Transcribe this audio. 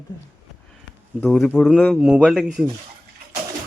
दोरी पडून मोबाईल टाकीशी.